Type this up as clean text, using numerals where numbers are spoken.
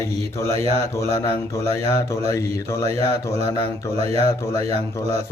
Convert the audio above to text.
Dolaya dolanaṃ dolaya dolahi dolaya dolanaṃ dolaya dolayaṃ dolaso.